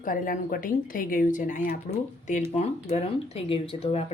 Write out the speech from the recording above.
કારેલાનું cutting થઈ ગયું છે અને અહીંયા આપણું તેલ પણ ગરમ થઈ ગયું છે. તો હવે આપણે